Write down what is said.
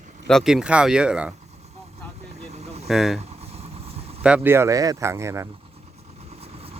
เรากินข้าวเยอะเหรอ เออ แป๊บเดียวแหละถังแค่นั้น